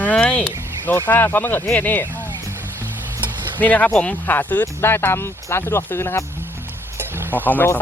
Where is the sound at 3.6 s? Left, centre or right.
Left.